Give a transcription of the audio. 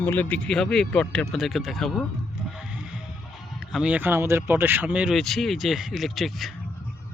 মূল্যে বিক্রি হবে। এই প্লটটি আপনাদেরকে দেখাবো। আমি এখন আমাদের প্লটের সামনেই রয়েছি। এই যে ইলেকট্রিক।